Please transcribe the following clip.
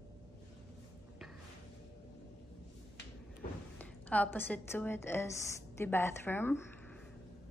Opposite to it is the bathroom.